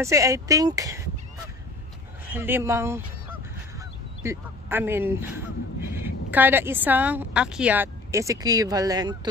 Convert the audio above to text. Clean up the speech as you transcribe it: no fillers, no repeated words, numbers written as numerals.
Kasi I think limang, I mean, kada isang akyat is equivalent to